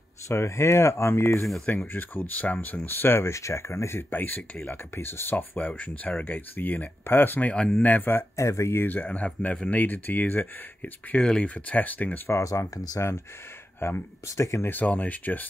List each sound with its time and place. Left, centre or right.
0.3 s speech: left
1.7 s speech: left
4.1 s speech: left
5.7 s speech: left
8.4 s speech: left
8.8 s speech: left
11.1 s speech: centre
12.3 s speech: left
13.7 s speech: left
14.2 s speech: left
14.6 s speech: left